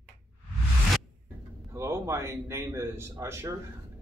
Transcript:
Hello, my name is Usher.